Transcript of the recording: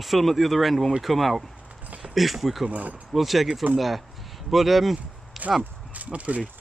Film at the other end when we come out. If we come out, we'll take it from there. But I'm pretty.